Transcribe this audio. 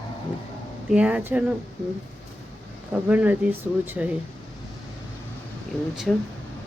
ત્યાં છે ને ખબર નથી શું છે, એવું છે.